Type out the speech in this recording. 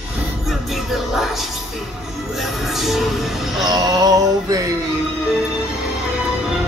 Will be the last thing you ever see. Oh, baby.